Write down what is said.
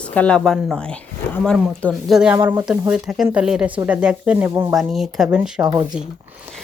লাভার নয়। আমার মতন, যদি আমার মতন হয়ে থাকেন তাহলে এই রেসিপিটা দেখবেন এবং বানিয়ে খাবেন সহজেই।